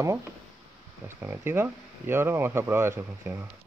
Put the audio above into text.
Ya está metida y ahora vamos a probar si funciona.